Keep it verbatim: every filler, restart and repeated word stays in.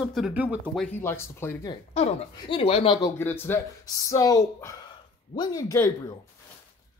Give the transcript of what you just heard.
Something to do with the way he likes to play the game. I don't know. Anyway, I'm not going to get into that. So, Wenyen Gabriel.